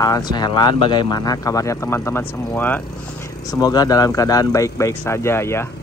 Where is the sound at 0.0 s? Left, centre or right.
Centre.